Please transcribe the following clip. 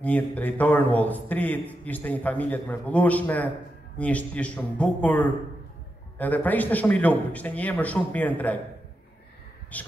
Një drejtor në Wall Street, kishte një familje të mrekullueshme, një shtëpi shumë bukur, edhe pra ishte shumë i lumtur, kishte një emër shumë të mirë në treg.